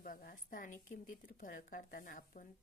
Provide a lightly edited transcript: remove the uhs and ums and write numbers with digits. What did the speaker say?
बघा, स्थानिक किमतीतील फरक काढताना आपण